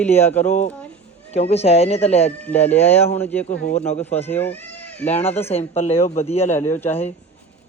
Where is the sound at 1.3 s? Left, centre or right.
Left.